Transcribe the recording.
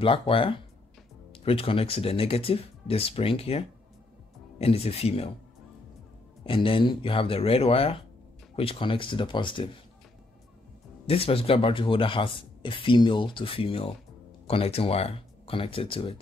Black wire, which connects to the negative, this spring here, and it's a female. And then you have the red wire, which connects to the positive. This particular battery holder has a female to female connecting wire connected to it.